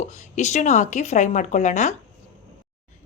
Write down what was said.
ಇಷ್ಟನ್ನು ಹಾಕಿ ಫ್ರೈ ಮಾಡ್ಕೊಳ್ಳೋಣ.